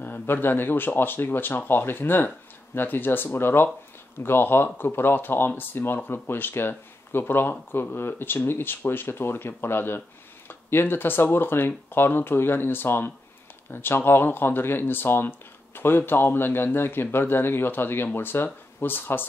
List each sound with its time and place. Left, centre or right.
0.0 s speech: left